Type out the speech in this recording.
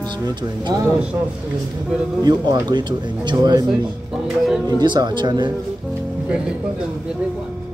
Is going to enjoy. You all are going to enjoy me in this our channel.